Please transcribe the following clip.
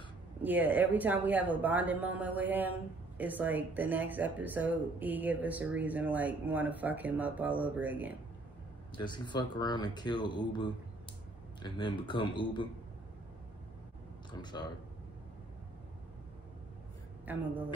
Yeah, every time we have a bonding moment with him, it's like the next episode, he give us a reason to like want to fuck him up all over again. Does he fuck around and kill Uba and then become Uba? I'm sorry. I'm gonna go.